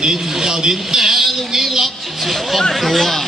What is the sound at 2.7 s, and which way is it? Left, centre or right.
Speech, centre.